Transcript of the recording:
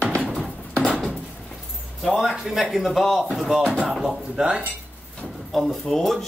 So I'm actually making the bar for the bar padlock today on the forge.